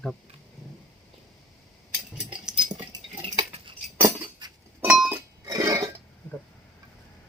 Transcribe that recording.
ครับ ครับ